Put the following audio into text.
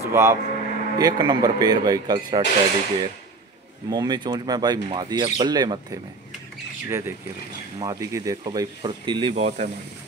जवाब एक number pair भाई, कलसरा टेडी पेयर। मोमी चूंच में भाई मादी है, बल्ले मत्थे में। ये देखिए भैया मादी की देखो भाई, फुर्तीली बहुत है मादी।